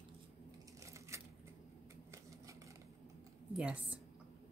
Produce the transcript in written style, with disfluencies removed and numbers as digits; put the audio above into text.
Yes.